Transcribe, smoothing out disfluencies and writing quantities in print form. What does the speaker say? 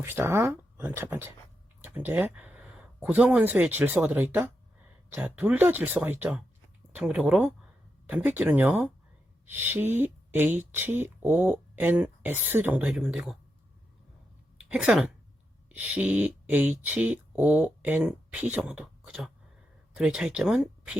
봅시다. 우선 첫 번째. 첫 번째. 구성원소에 질소가 들어있다. 자, 둘 다 질소가 있죠. 참고적으로 단백질은요, CHONS 정도 해주면 되고, 핵산은 CHONP 정도. 그죠? 둘의 차이점은 P.